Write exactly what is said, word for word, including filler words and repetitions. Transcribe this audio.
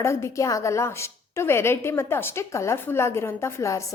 ಮಾಡೋದಕ್ಕೆ ಆಗಲ್ಲ, ಅಷ್ಟು ವೆರೈಟಿ ಮತ್ತು ಅಷ್ಟೇ ಕಲರ್ಫುಲ್ ಆಗಿರುವಂಥ ಫ್ಲವರ್ಸ್.